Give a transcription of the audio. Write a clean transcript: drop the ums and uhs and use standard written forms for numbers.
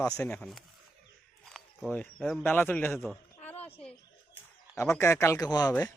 আসেনি এখনো। কই বেলা চলে গেছে তো। আরো আছে। আবার কালকে হওয়া হবে।